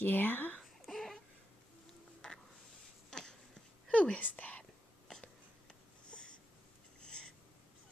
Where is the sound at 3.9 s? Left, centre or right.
Left.